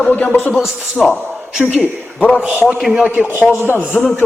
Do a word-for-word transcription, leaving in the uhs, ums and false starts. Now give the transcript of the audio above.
Bo'lgan bo'lsa, bu istisno. Chunki biror hokim yoki qozidan zulm.